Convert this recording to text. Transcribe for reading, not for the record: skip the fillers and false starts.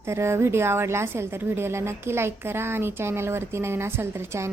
तर व्हिडिओ आवडला असेल तर व्हिडिओला नक्की लाईक करा आणि चॅनलवरती नवीन असेल तर चॅनल.